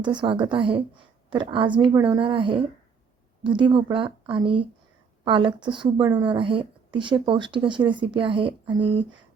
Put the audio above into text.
स्वागत आहे. तर आज मी बनवणार आहे दुधी भोपळा आणि पालकचं सूप बनवणार आहे. अतिशय पौष्टिक अशी रेसिपी आहे आणि.